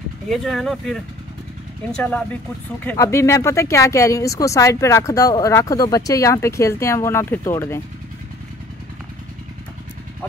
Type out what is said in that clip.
ये जो है ना, फिर इंशाल्लाह अभी कुछ सूखे। अभी मैं पता क्या कह रही हूँ, इसको साइड पे रख दो, रख दो, बच्चे यहाँ पे खेलते हैं, वो ना फिर तोड़ दें।